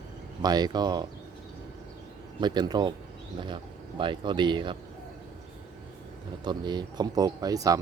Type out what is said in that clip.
ใบก็ ไม่เป็นโรคนะครับ ใบก็ดีครับ ต้นนี้ผมปลูกไว้3